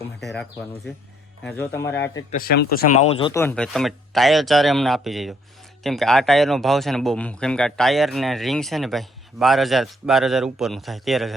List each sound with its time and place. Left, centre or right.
0.2 s speech: centre
1.5 s speech: centre
2.3 s speech: left; by 11.3 s centre